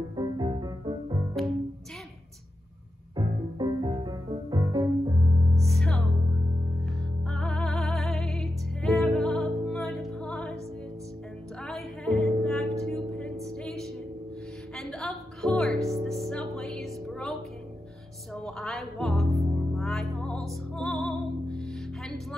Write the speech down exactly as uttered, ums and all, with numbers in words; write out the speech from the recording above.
Damn it. So I tear up my deposit and I head back to Penn Station. And of course the subway's broken, so I walk four miles home. And